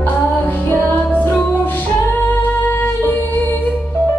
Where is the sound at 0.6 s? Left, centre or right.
Left.